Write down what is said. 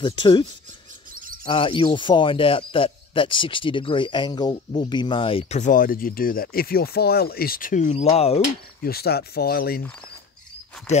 The tooth, you will find out that that 60-degree angle will be made, provided you do that. If your file is too low, you'll start filing down.